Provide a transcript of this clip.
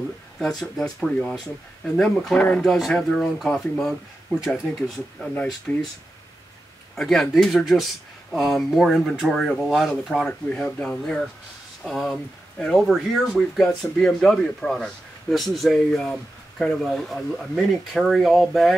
That's pretty awesome. And then McLaren does have their own coffee mug, which I think is a nice piece. Again, these are just more inventory of a lot of the product we have down there. And over here, we've got some BMW product. This is a kind of a mini carry-all bag.